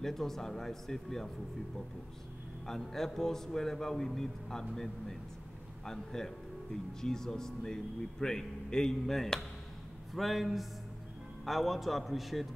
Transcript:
Let us arrive safely and fulfill purpose. And help us wherever we need amendment and help. In Jesus' name we pray. Amen. Friends, I want to appreciate